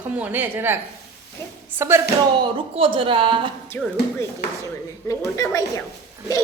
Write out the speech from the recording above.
ખમો ને જરાક, સબર કરો, રૂકો જરા. જો રૂકો કે છે મને ને હું દબાઈ જાઉં.